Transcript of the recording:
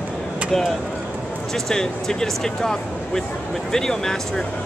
Just to get us kicked off with VideoMaster,